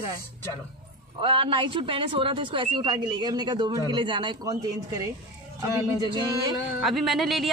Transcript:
चलो। और यार नाइट सूट पहने सो रहा था, इसको ऐसे ही उठा के ले गए। हमने कहा 2 मिनट के लिए जाना है, कौन चेंज करे। अभी भी जगह है ये। अभी मैंने ले लिया।